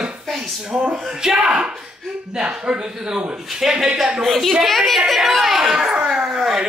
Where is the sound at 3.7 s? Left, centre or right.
Centre.